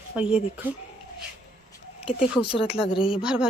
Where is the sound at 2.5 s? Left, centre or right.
Left.